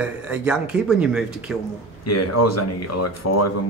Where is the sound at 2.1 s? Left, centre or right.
Left.